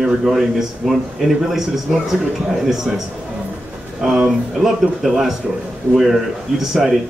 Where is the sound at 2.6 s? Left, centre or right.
Centre.